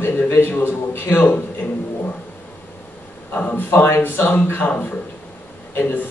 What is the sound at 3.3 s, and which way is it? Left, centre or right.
A man's voice, left.